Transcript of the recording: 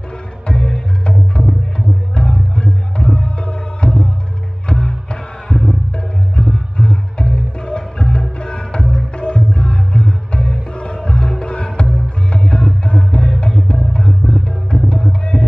(no speech)